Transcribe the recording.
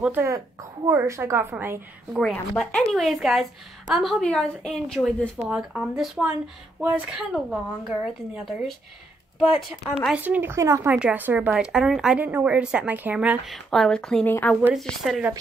Well, the course I got from a gram. But anyways, guys, hope you guys enjoyed this vlog. This one was kind of longer than the others, but I still need to clean off my dresser, but I didn't know where to set my camera while I was cleaning. I would have just set it up.